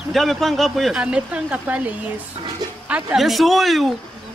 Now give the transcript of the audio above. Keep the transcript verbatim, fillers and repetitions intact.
Ndiye amepanga hapo Yesu. Amepanga pale Yesu. Hata Yesu huyu.